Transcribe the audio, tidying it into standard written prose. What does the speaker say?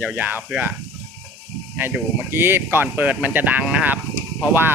ยาวๆเพื่อ ให้ดูเมื่อกี้ก่อนเปิดมันจะดังนะครับ เพราะว่า